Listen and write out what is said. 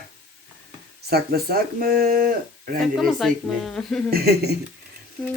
Saklasak mı? Rendelesek mi? Saklamasak mı?